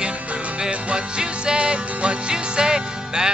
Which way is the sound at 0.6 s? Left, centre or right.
Right.